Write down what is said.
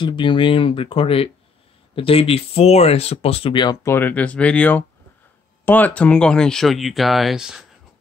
Been being recorded the day before it's supposed to be uploaded, this video, but I'm gonna go ahead and show you guys.